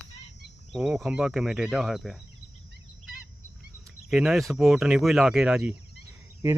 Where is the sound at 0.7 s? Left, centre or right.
Centre.